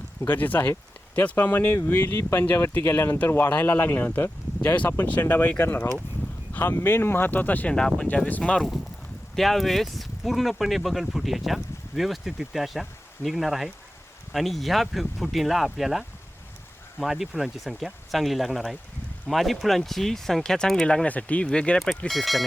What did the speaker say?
गरजेचं आहे. त्याचप्रमाणे वेली पंजावरती गेल्यानंतर, वाढायला लागल्यानंतर ज्यावेळेस आपण शेंडाबाई करणार आहोत, हा मेन महत्त्वाचा शेंडा आपण ज्यावेळेस मारू त्यावेळेस पूर्णपणे बगलफुटी याच्या व्यवस्थितरित्या अशा निघणार आहे आणि ह्या फुटीला आपल्याला मादी फुलांची संख्या चांगली लागणार आहे. मादी फुलांची संख्या चांगली लागण्यासाठी वेगवेगळ्या प्रॅक्टिसेस करणे.